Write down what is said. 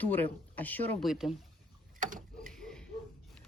Тури. А що робити?